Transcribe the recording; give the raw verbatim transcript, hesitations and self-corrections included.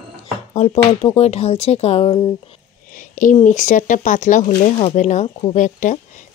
অল্প অল্প করে ঢালছে, কারণ এই মিক্সচারটা পাতলা হলে হবে না খুব একটা।